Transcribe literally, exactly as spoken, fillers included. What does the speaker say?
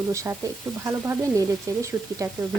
সাথে একটু ভালোভাবে নেড়ে চেড়ে শুটকিটাকেও।